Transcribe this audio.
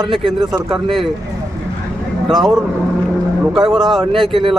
केंद्र सरकारने ड्रायव्हर लोकांवर हा अन्याय केलेला.